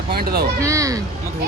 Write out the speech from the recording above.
Point ಅದಾವ. ಮತ್ತು.